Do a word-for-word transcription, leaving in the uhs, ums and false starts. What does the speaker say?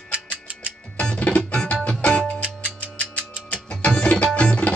(no speech)